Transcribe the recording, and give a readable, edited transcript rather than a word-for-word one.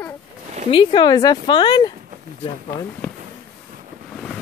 Miko, is that fun? Is that fun?